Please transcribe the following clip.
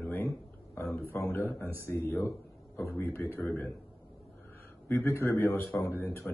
Wayne, and I'm the founder and CEO of WiPay Caribbean. WiPay Caribbean was founded in